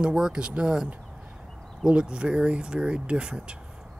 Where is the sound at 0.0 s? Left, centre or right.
Centre.